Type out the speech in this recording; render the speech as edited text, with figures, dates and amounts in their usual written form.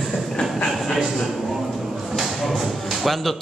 Quando.